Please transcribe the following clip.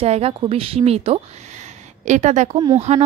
জায়গা খুবই সীমিত। এটা দেখো।